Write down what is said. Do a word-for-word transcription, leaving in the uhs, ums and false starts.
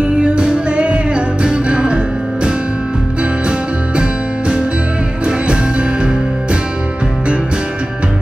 You let me know.